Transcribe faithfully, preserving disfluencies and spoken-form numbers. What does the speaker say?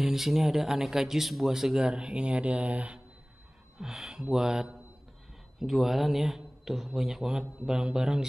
Dan di sini ada aneka jus buah segar. Ini ada buat jualan ya. Tuh banyak banget barang-barang di